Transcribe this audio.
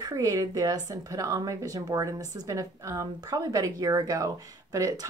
Created this and put it on my vision board, and this has been probably about a year ago, but it